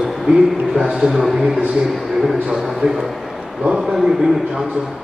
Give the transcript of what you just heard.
Be it Edgbaston or be it this game or even in South Africa, a lot of time you've been a chance of